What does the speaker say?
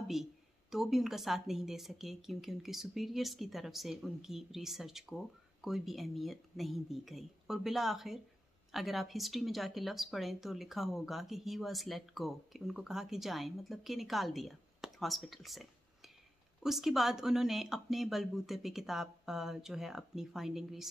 भी तो भी उनका साथ नहीं दे सके, क्योंकि उनके सुपीरियर्स की तरफ से उनकी रिसर्च को कोई भी अहमियत नहीं दी गई। और बिला आखिर अगर आप हिस्ट्री में जाके लफ्ज़ पढ़ें तो लिखा होगा कि he was let go, कि उनको कहा कि जाएं, मतलब कि निकाल दिया हॉस्पिटल से। उसके बाद उन्होंने अपने बलबूते पे किताब जो है अपनी फाइंडिंग।